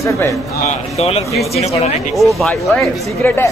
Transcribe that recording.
पे। हाँ, डॉलर किस चीज की? ओ भाई, ओए सीक्रेट है।